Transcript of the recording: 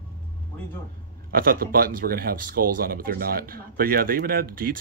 What are you doing? I thought the buttons were going to have skulls on them, but they're not. But yeah, they even added detail.